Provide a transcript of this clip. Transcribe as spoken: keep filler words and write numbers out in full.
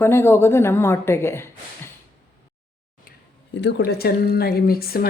ಕೊನೆಗೆ ಹೋಗೋದು ನಮ್ಮ ಹೊಟ್ಟೆಗೆ. ಇದು ಕೂಡ ಚೆನ್ನಾಗಿ ಮಿಕ್ಸ್.